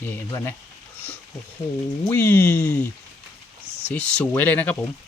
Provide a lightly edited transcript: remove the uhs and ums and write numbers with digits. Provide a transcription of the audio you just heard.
นี่เพื่อนนะ โอ้โห สวยๆเลยนะครับผม